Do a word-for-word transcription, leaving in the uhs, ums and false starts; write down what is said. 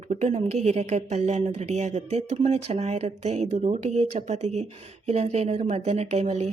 ಬಿಟ್ಟು ನಮಗೆ ಹೀರೆಕಾಯಿ ಪಲ್ಯ ಅನ್ನೋದು ರೆಡಿ ಆಗುತ್ತೆ. ತುಂಬಾ ಚೆನ್ನಾಗಿರುತ್ತೆ ಇದು. ರೋಟಿಗೆ, ಚಪಾತಿಗೆ, ಇಲ್ಲಾಂದರೆ ಏನಾದರೂ ಮಧ್ಯಾಹ್ನ ಟೈಮಲ್ಲಿ.